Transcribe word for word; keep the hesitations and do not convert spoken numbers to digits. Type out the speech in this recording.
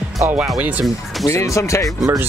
Oh wow, we need some. We need some tape. Emergency.